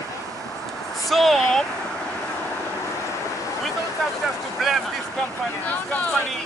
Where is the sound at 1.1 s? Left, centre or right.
Centre.